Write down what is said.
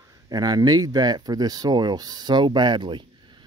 And I need that for this soil so badly.